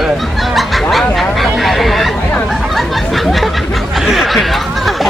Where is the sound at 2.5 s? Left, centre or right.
Centre.